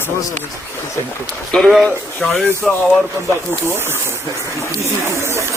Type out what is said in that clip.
सर्व शाळेचा आवार पण दाखवतो.